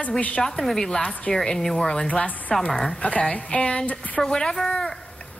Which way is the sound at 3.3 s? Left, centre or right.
Left.